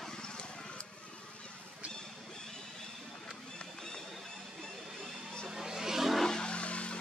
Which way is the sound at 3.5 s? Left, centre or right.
Centre.